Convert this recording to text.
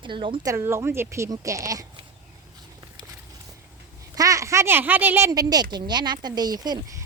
จะล้มจะล้มจะพินแก ถ้าเนี่ยถ้าได้เล่นเป็นเด็กอย่างเงี้ยนะจะดีขึ้น